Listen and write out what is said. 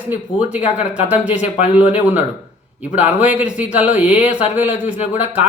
పూర్తిగా అక్కడ ఖతం చేసే పనిలోనే ఉన్నాడు. ఇప్పుడు 61 సీట్లలో ఏ ఏ సర్వేలో చూసినా కూడా.